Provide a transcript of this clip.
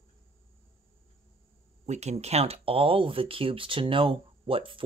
We can count all the cubes to know what